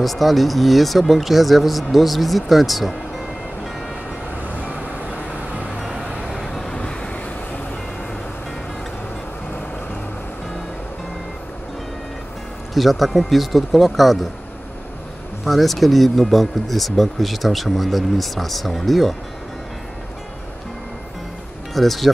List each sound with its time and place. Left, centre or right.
0.0 s speech: centre
4.6 s vehicle: right
5.8 s vehicle: centre
6.7 s vehicle: centre
12.7 s speech: centre
15.4 s speech: centre
21.7 s speech: centre